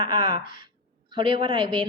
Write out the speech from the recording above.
เขาเรียกว่าอะไรเว้น